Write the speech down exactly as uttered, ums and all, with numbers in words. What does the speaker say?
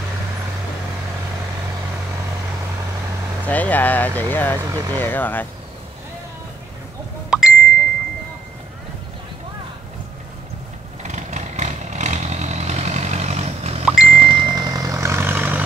Xế chỉ xuống dưới kia các bạn ơi.